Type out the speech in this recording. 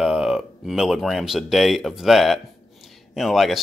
milligrams a day of that. You know, like I